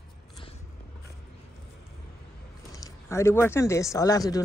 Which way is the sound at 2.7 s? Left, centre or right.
Centre.